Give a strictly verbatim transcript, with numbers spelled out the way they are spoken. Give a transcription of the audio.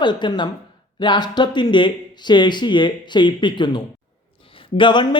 വൽക്കരണം രാഷ്ട്രത്തിന്റെ ശേഷിയെ ക്ഷയിപ്പിക്കുന്നു. ഗവൺമെന്റ്.